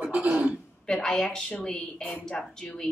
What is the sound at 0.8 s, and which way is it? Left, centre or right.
A woman's voice, centre.